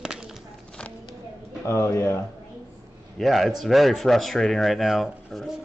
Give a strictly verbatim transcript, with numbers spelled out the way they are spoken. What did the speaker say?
Oh, yeah. Yeah, it's very frustrating right now.